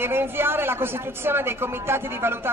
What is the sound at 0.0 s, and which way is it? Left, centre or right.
A man's voice, right.